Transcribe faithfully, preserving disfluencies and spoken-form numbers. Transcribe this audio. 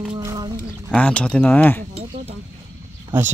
À cho thế này. À.